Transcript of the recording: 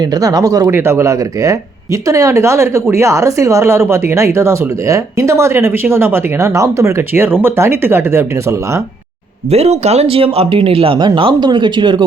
அப்படின்றது நமக்கு வரக்கூடிய தகவலாக இருக்கு. இத்தனை ஆண்டு காலம் இருக்கக்கூடிய அரசியல் வரலாறு பார்த்தீங்கன்னா இதை தான் சொல்லுது. இந்த மாதிரியான விஷயங்கள் தான் பார்த்தீங்கன்னா நாம் தமிழ் கட்சியை ரொம்ப தனித்து காட்டுது அப்படின்னு சொல்லலாம். வெறும் களஞ்சியம் அப்படின்னு இல்லாமல் நாம் தமிழ் கட்சியில் இருக்க.